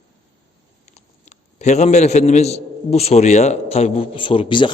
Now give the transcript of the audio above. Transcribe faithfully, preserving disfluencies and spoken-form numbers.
Peygamber Efendimiz bu soruya, tabi bu soru bize